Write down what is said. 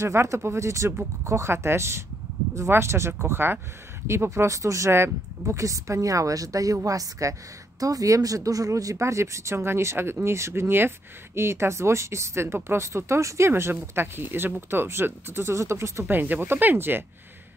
Że warto powiedzieć, że Bóg kocha też, zwłaszcza, że kocha i po prostu, że Bóg jest wspaniały, że daje łaskę. To wiem, że dużo ludzi bardziej przyciąga niż gniew i ta złość i po prostu to już wiemy, że Bóg taki, że Bóg to, że to po prostu będzie, bo to będzie.